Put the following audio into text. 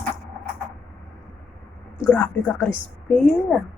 Grabe ka crispy.